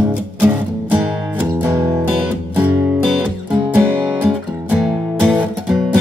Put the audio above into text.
(no speech)